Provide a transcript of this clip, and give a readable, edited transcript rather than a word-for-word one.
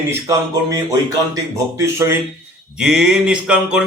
নিষ্কাম কর্মী ঐকান্তিক ভক্তির সহিত, যে নিষ্কাম কর্মী।